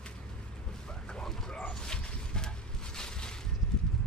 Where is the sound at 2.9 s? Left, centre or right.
Centre.